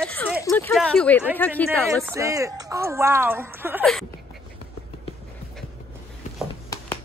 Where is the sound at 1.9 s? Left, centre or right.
Centre.